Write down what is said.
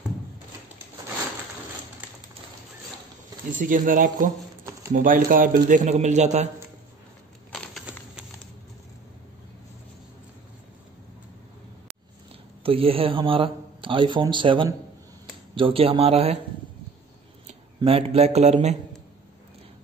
इसी के अंदर आपको मोबाइल का बिल देखने को मिल जाता है। तो ये है हमारा आईफोन 7 जो कि हमारा है matte black colour में।